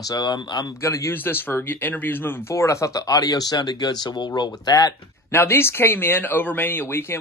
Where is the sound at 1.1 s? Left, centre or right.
Left.